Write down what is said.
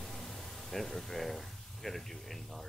Vent repair. I gotta do enlarge.